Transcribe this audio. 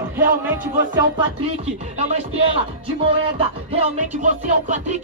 Realmente você é o Patrick, é uma estrela de moeda. Realmente você é o Patrick.